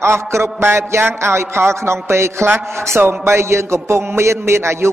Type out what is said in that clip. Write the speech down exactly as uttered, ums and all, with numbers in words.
អស់គ្រប់បែបយ៉ាងឲ្យផលក្នុងពេលខ្លះ សូម្បីយើងកំពុងមានមានអាយុ។